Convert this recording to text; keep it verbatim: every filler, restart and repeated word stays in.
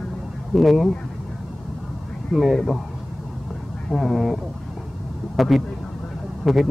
ហ្នឹងមេរបស់អឺអាវីតអាវីត។